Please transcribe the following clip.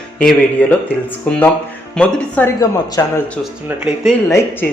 ఈ వీడియోలో తెలుసుకుందాం. మొదటిసారిగా మా ఛానల్ చూస్తున్నట్లయితే లైక్ చేసి.